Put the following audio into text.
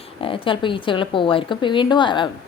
ചിലപ്പോൾ ഈച്ചകൾ പോവുമായിരിക്കും. വീണ്ടും.